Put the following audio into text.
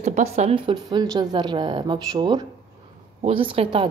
بصل، فلفل، جزر مبشور، وزدت قطع.